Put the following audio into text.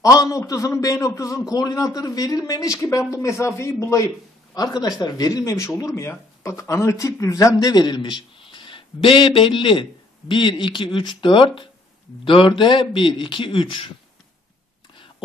A noktasının B noktasının koordinatları verilmemiş ki ben bu mesafeyi bulayım. Arkadaşlar verilmemiş olur mu ya? Bak analitik düzlemde verilmiş. B belli. 1, 2, 3, 4. 4'e 1, 2, 3.